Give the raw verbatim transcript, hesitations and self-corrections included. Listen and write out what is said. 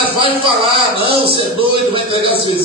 Vai falar, não, você é doido, vai entregar seus.